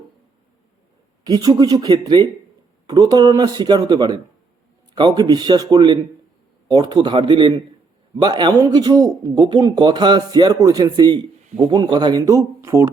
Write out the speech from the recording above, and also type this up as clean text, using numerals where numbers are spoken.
কিছু কিছু ক্ষেত্রে প্রতারণার শিকার হতে পারেন। কাউকে বিশ্বাস করলেন, অর্থ ধার দিলেন বা এমন কিছু গোপন কথা শেয়ার করেছেন, সেই গোপন কথা কিন্তু।